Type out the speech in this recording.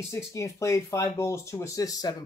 6 games played, 5 goals, 2 assists, 7